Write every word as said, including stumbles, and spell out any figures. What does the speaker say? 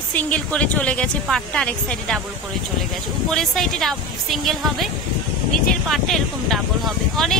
Single করে চলে গেছে পাটটা, আরেক সাইডে ডাবল করে চলে গেছে। উপরের সাইডে সিঙ্গেল হবে, নিচের পাটটা এরকম ডাবল হবে। অনেক।